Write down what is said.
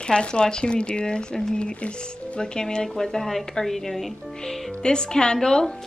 Cat's watching me do this and he is looking at me like, what the heck are you doing? This candle